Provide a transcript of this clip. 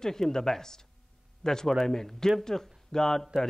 To Him the best. That's what I mean. Give to God that.